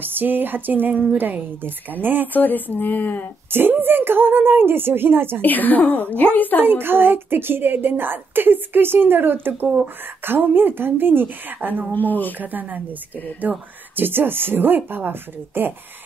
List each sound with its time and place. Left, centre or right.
0.0 s a woman's voice: right
2.3 s speech: left
3.5 s a woman's voice: right
5.4 s a woman's voice: left
6.6 s a woman's voice: right
11.9 s a woman's voice: left
12.4 s a woman's voice: right